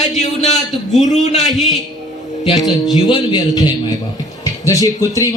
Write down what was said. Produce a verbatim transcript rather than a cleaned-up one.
जीवनात गुरु नाही त्याचं जीवन व्यर्थ आहे मायबाप. जशी कुत्री.